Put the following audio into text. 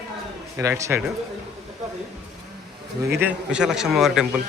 Right side ఇదే విశాలాక్షమ్మ వారి temple.